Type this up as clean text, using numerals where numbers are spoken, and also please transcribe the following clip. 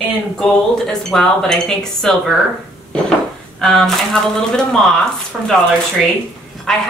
In gold as well, but I think silver. I have a little bit of moss from Dollar Tree. I